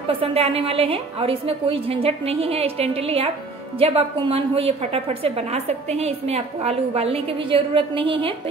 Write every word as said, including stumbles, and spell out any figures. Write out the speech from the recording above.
पसंद आने वाले हैं और इसमें कोई झंझट नहीं है। इंस्टेंटली आप जब आपको मन हो ये फटाफट से बना सकते हैं। इसमें आपको आलू उबालने की भी जरूरत नहीं है। तो।